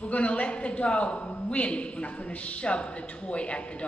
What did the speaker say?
We're going to let the dog win. We're not going to shove the toy at the dog.